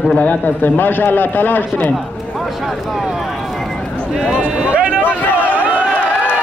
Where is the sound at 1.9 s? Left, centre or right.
Centre.